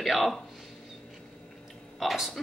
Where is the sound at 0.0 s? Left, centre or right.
Centre.